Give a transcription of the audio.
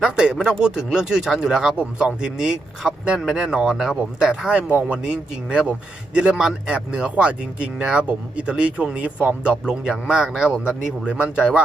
นักเตะไม่ต้องพูดถึงเรื่องชื่อชั้นอยู่แล้วครับผมสองทีมนี้คับแน่นไม่แน่นอนนะครับผมแต่ถ้าให้มองวันนี้จริงๆนะครับผมเยอรมันแอบเหนือกว่าจริงๆนะครับผมอิตาลีช่วงนี้ฟอร์ม drop ลงอย่างมากนะครับผมนัดนี้ผมเลยมั่นใจว่า